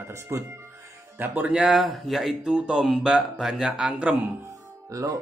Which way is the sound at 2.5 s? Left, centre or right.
Centre.